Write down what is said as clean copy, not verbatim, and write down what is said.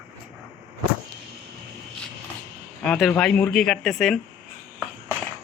আমাদের ভাই মুরগি কাটতেছেন।